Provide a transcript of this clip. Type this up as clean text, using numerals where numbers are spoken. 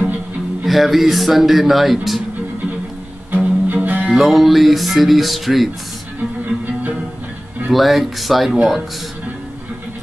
Heavy Sunday night, lonely city streets, blank sidewalks.